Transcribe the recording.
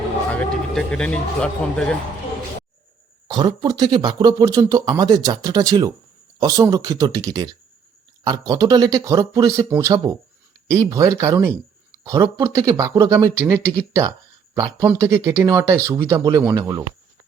আগে টিকিটটা কেটে নিই প্ল্যাটফর্ম থেকে। খড়গপুর থেকে বাঁকুড়া পর্যন্ত আমাদের যাত্রাটা ছিল অসংরক্ষিত টিকিটের। আর কতটা লেটে খড়গপুর এসে পৌঁছাবো এই ভয়ের কারণেই খড়গপুর থেকে বাঁকুড়াগামী ট্রেনের টিকিটটা প্ল্যাটফর্ম থেকে কেটে নেওয়াটাই সুবিধা বলে মনে হলো।